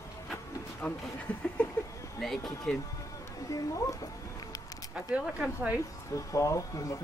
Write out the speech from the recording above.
Let it kick in. Do more? I feel like I'm safe. There's 12. There's nothing.